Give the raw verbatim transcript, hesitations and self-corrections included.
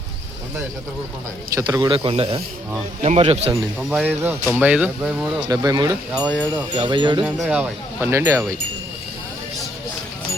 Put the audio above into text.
చిత్రగూడ కొండ. నెంబర్ చెప్తాను నేను. తొంభై ఐదు. తొంభై ఐదు. డెబ్బై మూడు. డెబ్బై మూడు. యాభై ఏడు. యాభై ఏడు. పన్నెండు యాభై. పన్నెండు యాభై.